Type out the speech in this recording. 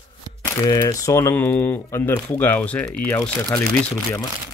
કે 100 નંગનું અંદર ફુગા આવશે, એ આવશે ખાલી 20 રૂપિયામાં.